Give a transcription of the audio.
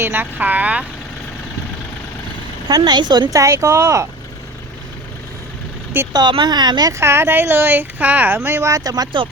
นะคะ ท่านไหนสนใจก็ ติดต่อมาหาแม่ค้าได้เลยค่ะ ไม่ว่าจะมาจบ